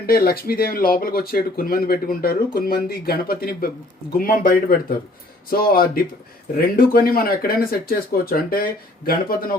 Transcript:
అంటే లక్ష్మీదేవిని లోపలికి వచ్చేటు కొంతమంది పెట్టుకుంటారు, కొంతమంది గణపతిని గుమ్మం బయట పెడతారు. సో ఆ రెండు కొని మనం ఎక్కడైనా సెట్ చేసుకోవచ్చు. అంటే గణపతిని.